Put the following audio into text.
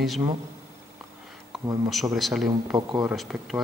Mismo. Como vemos, sobresale un poco respecto a